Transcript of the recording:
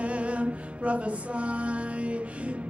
Prophesy.